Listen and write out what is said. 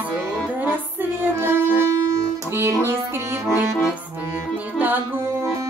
Все до рассвета, дверь не скрипнет, не вспыхнет огонь.